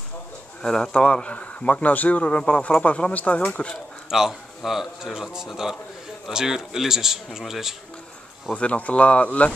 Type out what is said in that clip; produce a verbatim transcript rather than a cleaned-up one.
Heyrðu, þetta var magnaður sigur og raun bara frábær frammistaða hjá ykkur. Já, það segir satt. Þetta var, þetta var sigur liðsins, eins og maður segir. Og þið náttúrulega lentu.